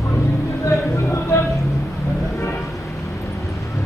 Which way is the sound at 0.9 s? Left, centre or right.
Left.